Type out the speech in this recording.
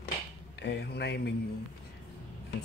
Ê, hôm nay mình.